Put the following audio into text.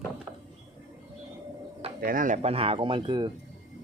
แต่นั่นแหละปัญหาของมันคือ